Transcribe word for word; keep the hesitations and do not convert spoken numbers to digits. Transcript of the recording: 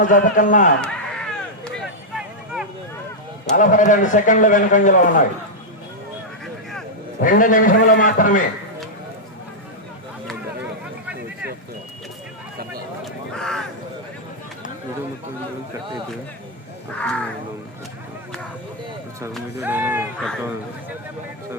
జత కన్నా నలభై రెండు సెకండ్లు వెనుకంజలో ఉన్నాయి. రెండు నిమిషములు మాత్రమే. వీడియో మొత్తం కట్ అయిపోయి అట్లనే డౌన్లోడ్ చేసుకో. సగం video download cut అవ్వదు.